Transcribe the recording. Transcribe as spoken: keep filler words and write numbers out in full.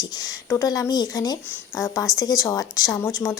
Total আমি এখানে পাঁচ থেকে ছ চামচ মতো।